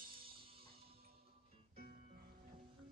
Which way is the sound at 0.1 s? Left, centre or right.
Right.